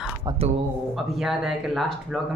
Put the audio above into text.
और तो अभी याद आया कि लास्ट व्लॉग।